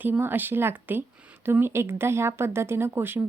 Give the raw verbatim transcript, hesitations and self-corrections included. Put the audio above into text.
मग अशी लागते. तुम्ही एकदा ह्या पद्धतीनं कोशिंबीर.